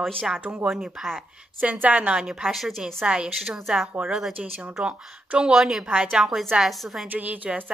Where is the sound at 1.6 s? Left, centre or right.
Right.